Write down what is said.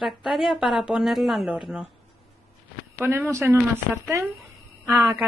Refractaria para ponerla al horno. Ponemos en una sartén a